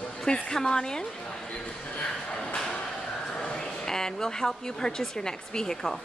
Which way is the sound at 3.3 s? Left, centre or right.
Centre.